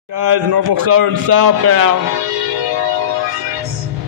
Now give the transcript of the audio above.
Guys, Norfolk Southern southbound.